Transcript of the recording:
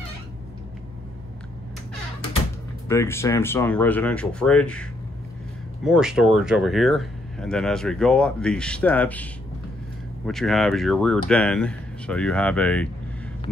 Big Samsung residential fridge. More storage over here. And then as we go up these steps, what you have is your rear den. So you have a